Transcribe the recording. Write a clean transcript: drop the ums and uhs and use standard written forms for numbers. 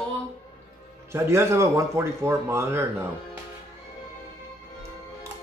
Chad, do you guys have a 144 monitor or no?